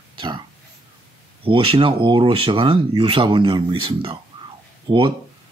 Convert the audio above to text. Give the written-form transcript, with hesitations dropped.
자, what이나 or로 시작하는 유사 분열문이 있습니다. What.